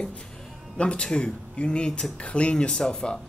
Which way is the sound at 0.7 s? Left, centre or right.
Left.